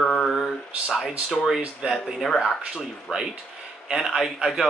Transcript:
side stories that they never actually write. And I go,